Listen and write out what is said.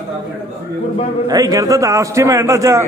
ഇങ്ങനത്തെ ധാർഷ്ട്യം വേണ്ട അച്ഛാ.